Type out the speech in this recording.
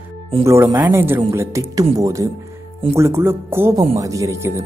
உங்களோட மேனேஜர் உங்களை திட்டும்போது உங்களுக்குள்ள கோபம் அதிகரிக்குது.